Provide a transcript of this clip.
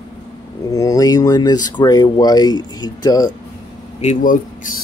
Leland is gray-white. He looks